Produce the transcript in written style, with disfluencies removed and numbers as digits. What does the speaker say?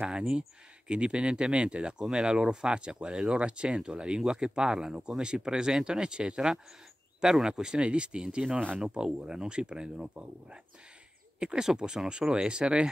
Cani che indipendentemente da com'è la loro faccia, qual è il loro accento, la lingua che parlano, come si presentano, eccetera, per una questione di istinti non hanno paura, non si prendono paura. E questo possono solo essere